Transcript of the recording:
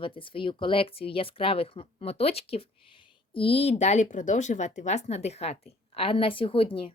Свою колекцію яскравих моточків і далі продовжувати вас надихати. А на сьогодні.